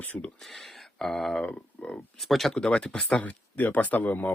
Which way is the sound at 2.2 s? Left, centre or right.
Centre.